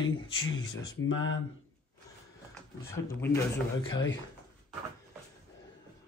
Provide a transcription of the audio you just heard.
Jesus, man. I just hope the windows are okay.